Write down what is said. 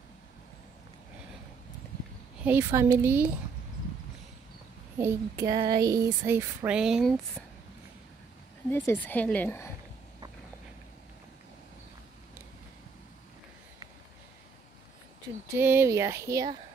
Hey family, hey guys, hey friends, this is Hellen. Today we are here.